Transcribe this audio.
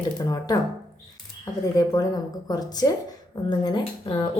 എടുക്കണം കേട്ടോ. അപ്പോൾ ഇതേപോലെ നമുക്ക് കുറച്ച് ഒന്നിങ്ങനെ.